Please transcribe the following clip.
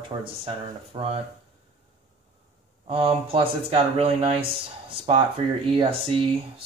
Towards the center and the front. Plus it's got a really nice spot for your ESC.